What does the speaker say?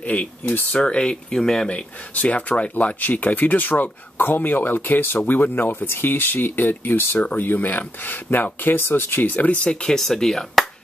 Ate, you sir ate, you ma'am ate. So you have to write la chica. If you just wrote comió el queso, we wouldn't know if it's he, she, it, you sir, or you ma'am. Now, queso's cheese. Everybody say quesadilla.